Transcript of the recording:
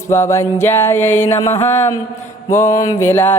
విశ్వవంద్యాయై నమః. ఓం.